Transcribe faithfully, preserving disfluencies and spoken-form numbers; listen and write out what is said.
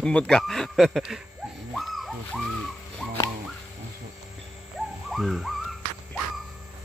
Semut kah? Ini Bobi mau masuk. Hmm.